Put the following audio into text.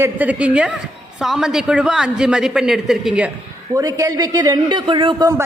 எடுத்திருக்கீங்க. சாமந்தி குழுவும் 5 மதிப்பெண் எடுத்திருக்கீங்க. ஒரு கேள்விக்கு 2 குழுவுக்கும்.